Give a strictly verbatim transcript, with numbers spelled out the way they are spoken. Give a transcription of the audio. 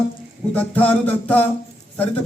ఉదత్తానుదత్త Saritha.